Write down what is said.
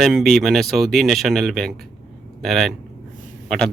SNB মানে Saudi national bank, দেখরাইন। অর্থাৎ।